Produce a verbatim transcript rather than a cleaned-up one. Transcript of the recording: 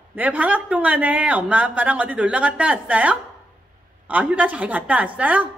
네, 방학 동안에 엄마 아빠랑 어디 놀러 갔다 왔어요? 아, 휴가 잘 갔다 왔어요?